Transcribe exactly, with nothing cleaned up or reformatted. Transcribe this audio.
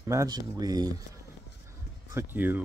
Imagine we put you